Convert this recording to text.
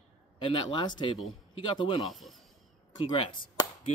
And that last table, he got the win off of. Congrats.